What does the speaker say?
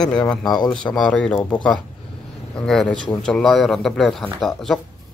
Em em a, hna awlsam a rei lo bawk a, enge ni chhun chawlh laia randa blade han tah zawk.